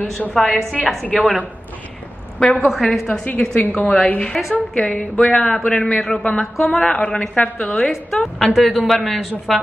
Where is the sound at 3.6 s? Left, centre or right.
Left.